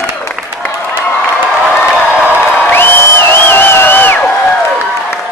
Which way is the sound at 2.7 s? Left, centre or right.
Left.